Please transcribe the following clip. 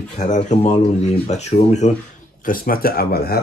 کره رو که مالوندیم، بعد شروع می‌کنیم قسمت اول. هر.